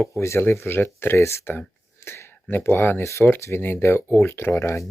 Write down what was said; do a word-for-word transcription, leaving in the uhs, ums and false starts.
Взяли вже триста. Непоганий сорт, він йде ультраранній.